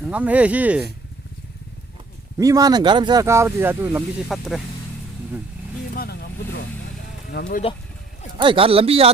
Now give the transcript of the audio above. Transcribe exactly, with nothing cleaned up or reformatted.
Ngam he si mi mana garam sa ka ba ya tu lambi si phatre. Mi mana ngam pudro ngam roida. Ai gar lambi ya.